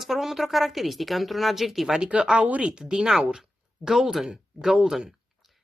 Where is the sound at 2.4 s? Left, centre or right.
Right.